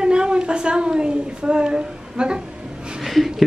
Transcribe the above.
Ganamos y pasamos y fue bacán.